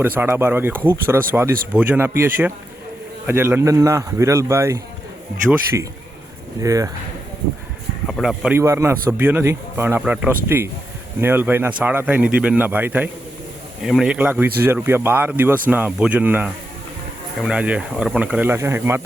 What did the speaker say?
12:30 વાગે ખૂબ સરસ સ્વાદિષ્ટ ભોજન આપીએ છીએ. આજે લંડનના વિરલભાઈ જોશી, જે આપણા પરિવારના સભ્ય નથી પણ આપણા ટ્રસ્ટી નેહલભાઈના શાળા થાય, નિધિબેનના ભાઈ થાય, એમણે 1,20,000 રૂપિયા 12 દિવસના ભોજનના એમણે આજે અર્પણ કરેલા છે. એક માત્ર.